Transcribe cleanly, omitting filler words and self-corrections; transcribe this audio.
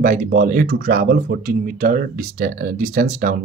By the ball A to travel 14 meter distance down.